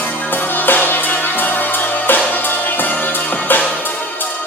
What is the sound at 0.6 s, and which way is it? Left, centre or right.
Music, left.